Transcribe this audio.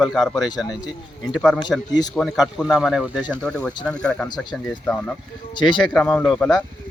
Corporation నుంచి ఇంటి permission తీసుకొని కట్టుకుందామనే ఉద్దేశంతో వచ్చినాం. ఇక్కడ కన్స్ట్రక్షన్ చేస్తూ ఉన్నాం. చేసే క్రమం లోపల